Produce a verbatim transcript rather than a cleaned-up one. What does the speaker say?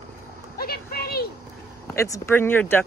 Look at Freddy! It's bring your duck.